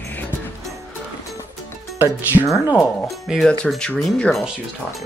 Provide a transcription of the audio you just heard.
A journal. Maybe that's her dream journal she was talking